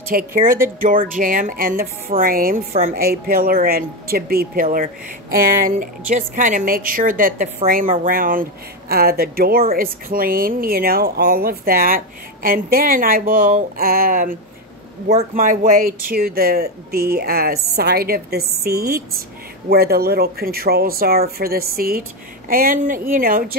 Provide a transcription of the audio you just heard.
Take care of the doorjamb and the frame from A pillar and to B pillar, and just kind of make sure that the frame around the door is clean, you know, all of that. And then I will work my way to the side of the seat where the little controls are for the seat, and, you know,